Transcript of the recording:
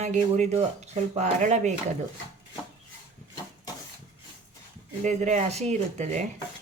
ಹಾಗೆ ಹುರಿದು ಸ್ವಲ್ಪ ಅರಳಬೇಕದು, ಇಲ್ಲದಿದ್ದರೆ ಹಸಿ ಇರುತ್ತದೆ.